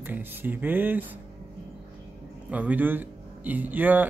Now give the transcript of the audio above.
You can see this. Our video is here.